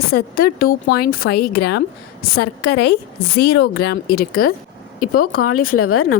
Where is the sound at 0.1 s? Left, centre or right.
Left.